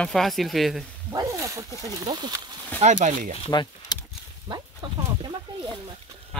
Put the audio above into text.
Tan fácil, fíjese. Bueno, porque es peligroso. Ay, vale ya. Bye. Bye. ¿Qué más quería, animal?